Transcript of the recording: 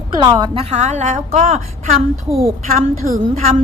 หลอดนะคะ แล้วก็ทำถูกทำถึงทำ